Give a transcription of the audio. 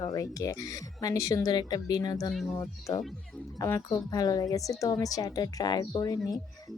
সবাইকে। মানে সুন্দর একটা বিনোদন মুহূর্ত। আমার খুব ভালো লেগেছে। তো আমি চাটা ট্রাই করিনি।